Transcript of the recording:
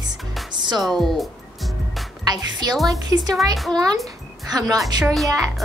So I feel like he's the right one. I'm not sure yet.